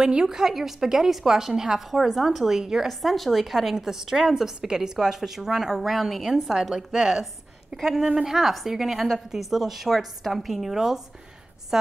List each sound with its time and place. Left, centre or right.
0.0 s a woman's voice: centre
2.9 s a woman's voice: centre